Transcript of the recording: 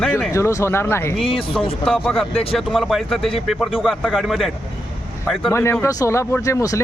नाही. जुलूस होणार नाही. मी संस्थापक अध्यक्ष आहे. तुम्हाला पाहिजे तर त्याचे पेपर देऊ का? आत्ता गाडीमध्ये आहेत, पाहिजे तर देतो मग नेमकं मी. सोलापूरचे मुस्लिम.